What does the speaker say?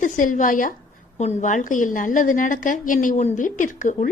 செல்வாயா? உன் வாழ்க்கையில் நல்லது நடக்க என்னை உன் வீட்டிற்கு.